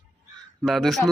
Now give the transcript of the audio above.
না দিস.